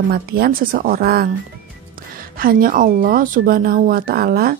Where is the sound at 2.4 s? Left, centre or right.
Right.